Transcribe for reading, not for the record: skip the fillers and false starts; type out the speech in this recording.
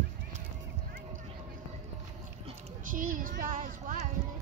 Cheese, fries, wireless.